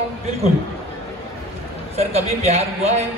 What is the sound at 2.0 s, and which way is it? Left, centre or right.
A man's voice, right.